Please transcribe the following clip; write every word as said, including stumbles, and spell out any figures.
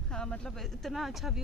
हाँ, मतलब इतना अच्छा व्यू।